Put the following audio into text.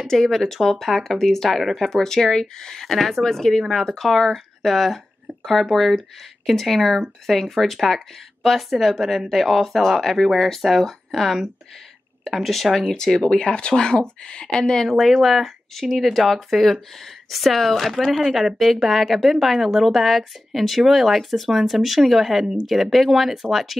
David a 12-pack of these Diet Dr. Pepper with cherry, and as I was getting them out of the car, the cardboard container thing, fridge pack, busted open and they all fell out everywhere. So I'm just showing you two, but we have 12. And then Layla, she needed dog food. So I went ahead and got a big bag. I've been buying the little bags and she really likes this one. So I'm just going to go ahead and get a big one. It's a lot cheaper.